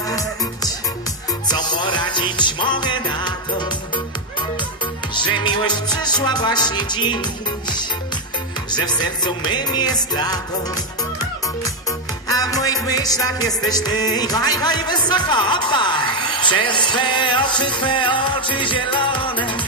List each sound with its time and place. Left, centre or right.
0.1 s music: centre
5.1 s music: centre
8.7 s music: centre
12.3 s music: centre